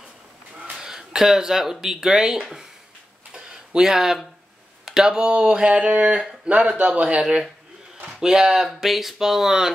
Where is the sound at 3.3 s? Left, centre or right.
Centre.